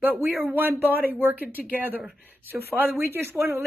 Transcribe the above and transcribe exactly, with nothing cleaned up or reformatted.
But we are one body working together. So, Father, we just want to